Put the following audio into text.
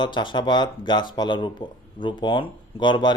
চাষাবাদ, গাছপালা রোপণ, ঘরবাড়ি।